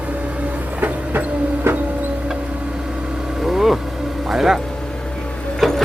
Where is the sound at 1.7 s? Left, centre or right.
Right.